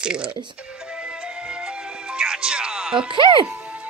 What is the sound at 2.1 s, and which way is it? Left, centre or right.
Music, centre.